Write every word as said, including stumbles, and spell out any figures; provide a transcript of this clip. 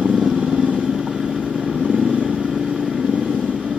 (no speech)